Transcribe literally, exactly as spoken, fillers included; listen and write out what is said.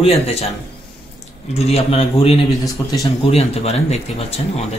ঘড়ি আনতে চান, যদি আপনারা ঘড়ি এনে বিজনেস করতে চান ঘড়ি আনতে পারেন। দেখতে পাচ্ছেন আমাদের।